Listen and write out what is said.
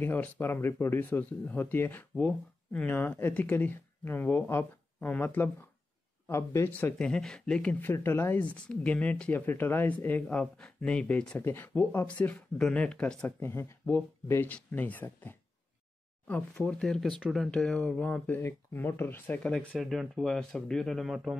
और sperm reproduce होती है, वो एथिकली वो आप मतलब आप बेच सकते हैं, लेकिन फर्टिलाइज्ड गैमेट या फर्टिलाइज एग आप नहीं बेच सकते। वो आप सिर्फ डोनेट कर सकते हैं, वो बेच नहीं सकते। आप फोर्थ ईयर के स्टूडेंट है और वहाँ पे एक मोटरसाइकिल एक्सीडेंट हुआ है, सबड्यूरल हेमाटोमा।